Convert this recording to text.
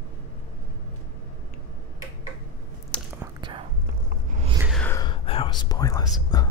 Okay. That was pointless.